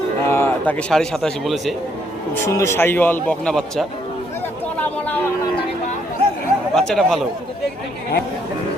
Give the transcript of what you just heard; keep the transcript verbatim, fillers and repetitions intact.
আহ, তাকে সাড়ে সাতাশ বলেছে। খুব সুন্দর শাহিওয়াল বকনা বাচ্চা, বাচ্চাটা ভালো। হ্যাঁ।